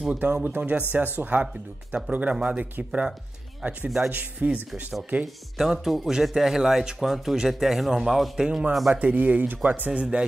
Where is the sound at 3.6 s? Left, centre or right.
Right.